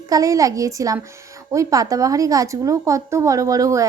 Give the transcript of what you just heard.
শীতকালেই লাগিয়েছিলাম। ওই পাতাবাহারি গাছগুলোও কত বড় বড় হয়ে।